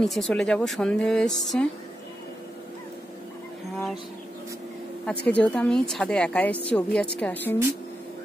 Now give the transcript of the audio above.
নিচে চলে যাব, সন্ধে হয়ে এসছে। আর আজকে যেহেতু আমি ছাদে একা এসেছি, অভি আজকে আসেনি।